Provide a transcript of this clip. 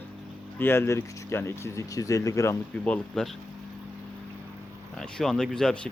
Diğerleri küçük, yani 200-250 gramlık bir balıklar. Yani şu anda güzel bir şekilde.